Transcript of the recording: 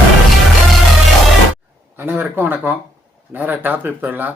அனைவருக்கும் வணக்கம். நேராக டாபிக் போயிடலாம்.